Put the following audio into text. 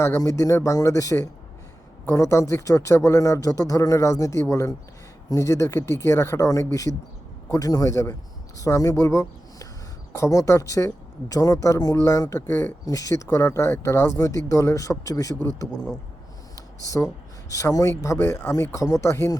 আগামী দিনের বাংলাদেশে গণতান্ত্রিক চর্চা বলেন আর যত ধরনের রাজনীতি বলেন, নিজেদেরকে টিকিয়ে রাখাটা অনেক বেশি কঠিন হয়ে যাবে। সো আমি বলবো, ক্ষমতার চেয়ে জনতার মূল্যায়নটাকে নিশ্চিত করাটা একটা রাজনৈতিক দলের সবচেয়ে বেশি গুরুত্বপূর্ণ। সো সাময়িকভাবে আমি ক্ষমতাহীন।